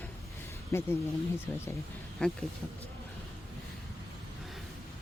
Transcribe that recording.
แม้แต่ยังให้สวยใจอังกฤษชอบ